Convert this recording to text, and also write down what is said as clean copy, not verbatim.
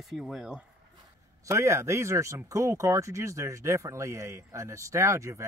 If you will. So yeah, these are some cool cartridges. There's definitely a nostalgia value.